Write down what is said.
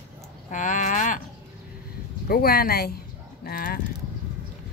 Đó. Củ hoa này. Đó.